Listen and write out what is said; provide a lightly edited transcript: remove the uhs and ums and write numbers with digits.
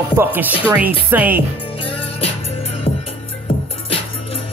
Fucking stream scene.